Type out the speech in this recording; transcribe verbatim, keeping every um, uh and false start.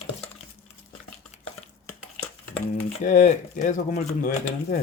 음, 깨, 깨소금을 좀 넣어야 되는데.